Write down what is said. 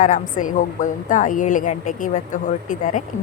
ಆರಾಮ್ಸಲ್ಲಿ ಹೋಗ್ಬೋದು ಅಂತ 7 ಗಂಟೆಗೆ ಇವತ್ತು ಹೊರಟಿದ್ದಾರೆ.